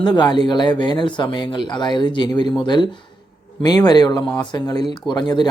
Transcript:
കന്നുകാലികളെ വേനൽ സമയങ്ങളിൽ, അതായത് ജനുവരി മുതൽ മെയ് വരെയുള്ള മാസങ്ങളിൽ കുറഞ്ഞത്.